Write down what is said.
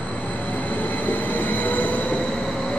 (no speech)